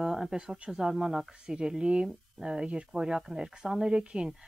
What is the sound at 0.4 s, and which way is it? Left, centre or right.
Speech, centre.